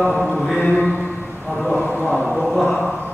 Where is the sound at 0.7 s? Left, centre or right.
Left.